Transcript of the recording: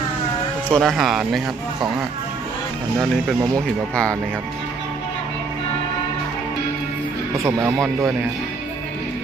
โซนอาหารนะครับของอาหารด้านนี้เป็นมะม่วงหิมพานต์นะครับ ผสมแอลมอนด์ด้วยนะครับ